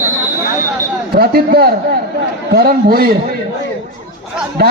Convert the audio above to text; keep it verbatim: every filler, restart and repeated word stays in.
प्रत्युत्तर करण भोईर.